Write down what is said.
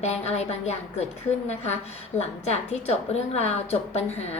ปลงอะไรบางอย่างเกิดขึ้นนะคะ หลังจากที่จบเรื่องราวจบปัญหา